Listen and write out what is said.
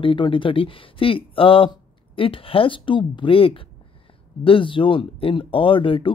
20, 30. See, it has to break this zone in order to